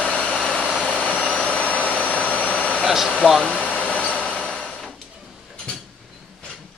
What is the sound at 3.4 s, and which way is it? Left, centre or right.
Vehicle, left.